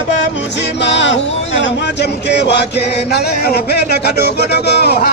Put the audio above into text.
Baba mzima anamwacha mke wake na leo anapenda kadogo dogo.